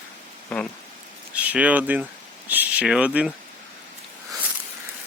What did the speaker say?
Вон. Ще один, ще один.